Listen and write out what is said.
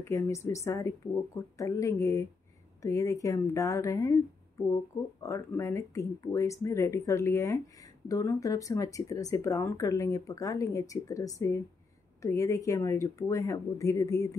कि हम इसमें सारे पुओं को तल लेंगे। तो ये देखिए हम डाल रहे हैं पुओं को और मैंने 3 पुए इसमें रेडी कर लिए हैं। दोनों तरफ से हम अच्छी तरह से ब्राउन कर लेंगे, पका लेंगे अच्छी तरह से। तो ये देखिए हमारे जो पुए हैं वो धीरे धीरे।